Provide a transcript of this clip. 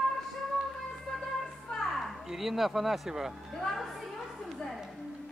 Шаноўнае спадарства! Ирина Афанасьева. Беларусы ёсць у зале?